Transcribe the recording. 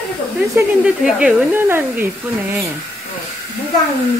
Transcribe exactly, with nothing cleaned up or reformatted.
흰색인데 되게 은은한 게 이쁘네. 무광.